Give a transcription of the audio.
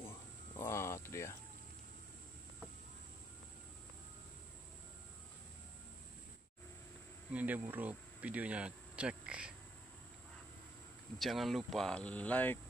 Wah, itu dia. Ini dia bro videonya, cek. Jangan lupa like,